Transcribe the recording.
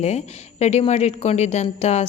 Ready ಮಾಡಿ ಇಟ್ಕೊಂಡಿದ್ದಂಥ.